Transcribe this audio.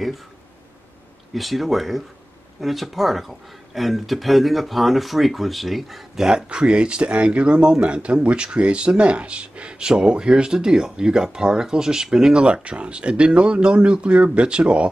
You see the wave, and it's a particle. And depending upon the frequency, that creates the angular momentum, which creates the mass. So here's the deal. You got particles are spinning electrons, and then no nuclear bits at all.